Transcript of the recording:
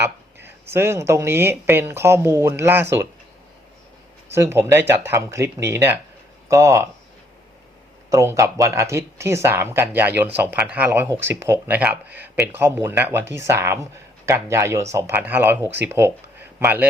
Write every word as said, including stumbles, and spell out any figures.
ซึ่งตรงนี้เป็นข้อมูลล่าสุด ซึ่งผมได้จัดทำคลิปนี้เนี่ยก็ ตรงกับวันอาทิตย์ที่ สาม กันยายน สองพันห้าร้อยหกสิบหก นะครับ เป็นข้อมูลณวันที่ สาม กันยายน สองพันห้าร้อยหกสิบหก มาเริ่ม